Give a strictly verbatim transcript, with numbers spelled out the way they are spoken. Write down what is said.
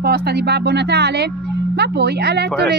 Posta di Babbo Natale? Ma poi ha letto le